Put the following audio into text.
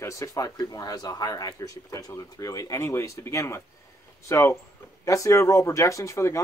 Because 6.5 Creedmoor has a higher accuracy potential than 308 anyways to begin with. So that's the overall projections for the gun.